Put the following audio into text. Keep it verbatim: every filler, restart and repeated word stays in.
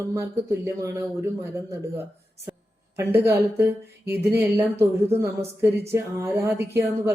ക്ക് തുല്യമാണ് ഒരു മരം നടുക. പണ്ട് കാലത്ത് ഇതിനെയെല്ലാം തൊഴുത് നമസ്കരിച്ച് ആരാധിക്കുക എന്ന്.